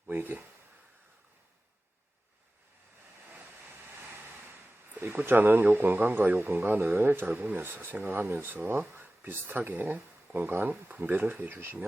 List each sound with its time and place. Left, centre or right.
0.1 s speech: right
4.9 s speech: right
6.4 s speech: right